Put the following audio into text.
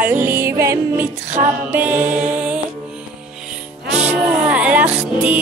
לי ומתחבא. הלכתי.